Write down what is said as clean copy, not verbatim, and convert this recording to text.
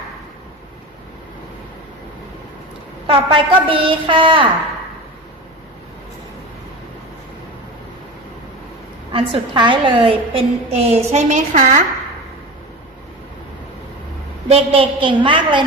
ต่อไปก็ B ค่ะ อันสุดท้ายเลยเป็น A ใช่ไหมคะ เด็กๆเก่งมากเลย